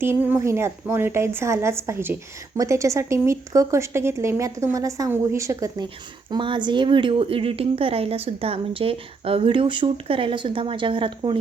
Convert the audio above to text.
3 महिन्यात मॉनिटाईज झालाच पाहिजे. मग त्याच्यासाठी मी इतकं कष्ट घेतले, मी आता तुम्हाला सांगूही शकत नाही. माझे व्हिडिओ एडिटिंग करायलासुद्धा, म्हणजे व्हिडिओ शूट करायलासुद्धा माझ्या घरात कोणी.